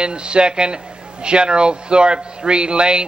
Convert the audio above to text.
In second, General Thorpe 3 lengths.